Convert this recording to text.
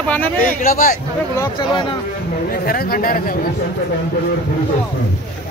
इकडं पाय. ब्लॉग चालू आहे ना. खरंच भंडारा. पोलिसांच्या काउंटरवर पुरुष असतील.